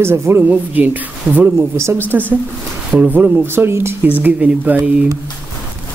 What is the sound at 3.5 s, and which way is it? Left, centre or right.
Speech, right.